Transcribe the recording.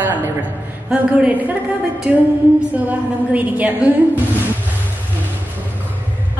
ഇവിടെ നമുക്ക് ഇവിടെ ആയിട്ട് കിടക്കാൻ പറ്റും. സോ നമുക്ക് ഇരിക്കാം.